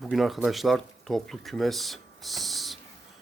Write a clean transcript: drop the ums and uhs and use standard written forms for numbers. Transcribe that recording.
Bugün arkadaşlar toplu kümes.